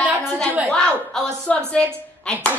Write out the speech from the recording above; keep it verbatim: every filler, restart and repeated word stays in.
And I was like, wow, I was so upset. I did.